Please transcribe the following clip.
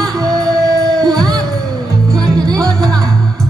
Kuat, kuat keneh. Heula.